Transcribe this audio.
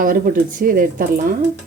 வறுபட்டுருச்சு, இதை எடுத்துடலாம்.